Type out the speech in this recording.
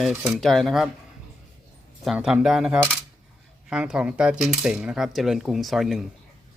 สนใจนะครับ สั่งทำได้นะครับ ห้างทองแต้จินเสงนะครับ เจริญกรุงซอย1